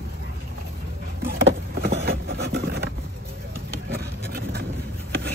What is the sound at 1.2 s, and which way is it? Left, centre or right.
Vehicle, right.